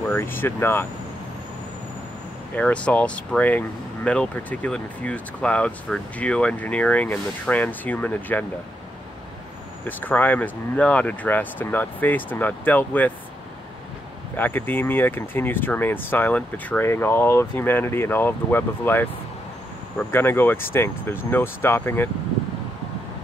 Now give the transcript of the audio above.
Where he should not. Aerosol spraying metal particulate infused clouds for geoengineering and the transhuman agenda. This crime is not addressed and not faced and not dealt with. Academia continues to remain silent, betraying all of humanity and all of the web of life. We're gonna go extinct. There's no stopping it.